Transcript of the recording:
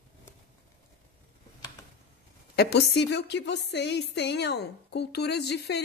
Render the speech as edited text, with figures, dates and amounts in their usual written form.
É possível que vocês tenham culturas diferentes.